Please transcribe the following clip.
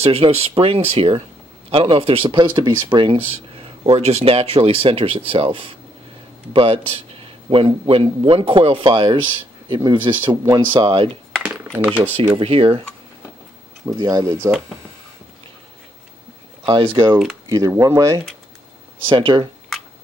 There's no springs here. I don't know if there's supposed to be springs or it just naturally centers itself. But when one coil fires, it moves this to one side, and as you'll see over here, move the eyelids up. Eyes go either one way, center,